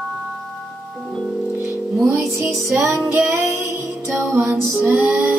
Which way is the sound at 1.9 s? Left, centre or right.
Centre.